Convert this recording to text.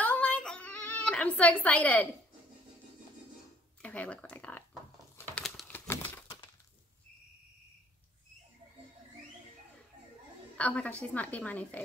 Oh my God, I'm so excited. Okay, look what I got. Oh my gosh, these might be my new favorite.